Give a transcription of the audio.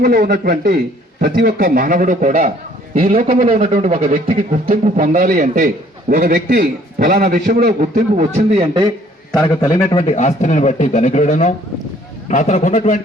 లోకంలో ఉన్నటువంటి ప్రతి ఒక్క మానవుడు కూడా ఈ లోకములో ఉన్నటువంటి ఒక వ్యక్తికి గుర్తింపు పొందాలి అంటే, ఒక వ్యక్తి ఫలానా విషయంలో గుర్తింపు వచ్చింది అంటే తనకు కలిగినటువంటి ఆస్తిని బట్టి ధనికుడనో, అతనికి ఉన్నటువంటి.